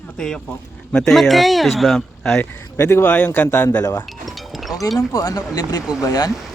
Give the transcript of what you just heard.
Mateo po. Mateo. Mateo. Fish bump. Hi. Pwede ko ba kayong kantahan dalawa? Okay lang po. Ano, libre po ba yan?